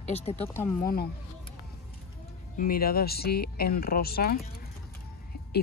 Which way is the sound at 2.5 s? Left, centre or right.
Left.